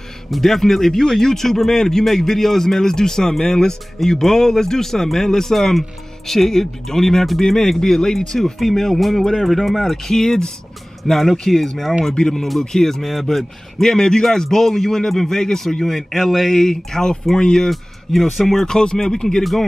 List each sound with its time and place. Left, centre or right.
0.4 s a man's voice: centre
13.0 s speech: centre
13.3 s a man's voice: centre
17.6 s speech: centre
18.8 s a man's voice: left